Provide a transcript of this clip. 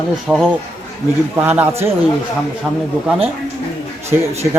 সহ নিখিল পাহান আছে ওই সামনে দোকানে, সেখানে।